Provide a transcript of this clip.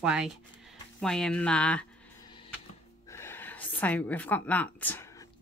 Way in there. So we've got that.